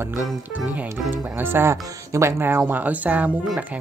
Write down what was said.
Mình ngưng gửi hàng cho những bạn ở xa. Những bạn nào mà ở xa muốn đặt hàng.